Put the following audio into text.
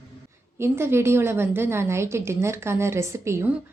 இந்த வீடியோவில் வந்து நான் நைட்டு டின்னருக்கான ரெசிபியும்